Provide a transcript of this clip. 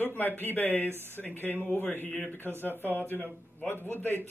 Took my P-bass and came over here because I thought, you know, what would they